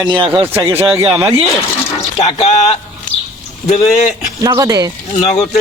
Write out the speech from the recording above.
নিয়ে খরচ থাকে সঙ্গে আমাকে টাকা দেবে। নগদে। নগদে।